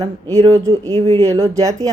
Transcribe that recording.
ఈరోజు ఈ వీడియోలో జాతీయ